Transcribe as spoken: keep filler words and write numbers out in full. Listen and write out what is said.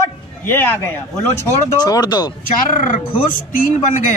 ये आ गया, बोलो छोड़ दो, छोड़ दो। चार खुश तीन बन गया।